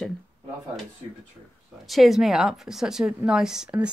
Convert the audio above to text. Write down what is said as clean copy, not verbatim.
Well, I've heard it's super true. So. Cheers me up. It's such a nice, and the